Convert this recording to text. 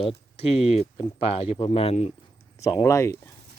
ที่เป็นป่าอยู่ประมาณ2 ไร่